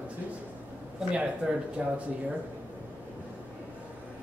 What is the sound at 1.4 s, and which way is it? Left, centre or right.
Speech, centre.